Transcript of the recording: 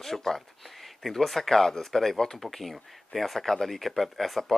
Seu quarto. Tem duas sacadas. Espera aí, volta um pouquinho. Tem a sacada ali que é perto, essa porta.